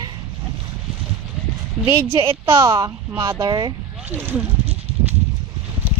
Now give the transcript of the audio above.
Video ito, mother.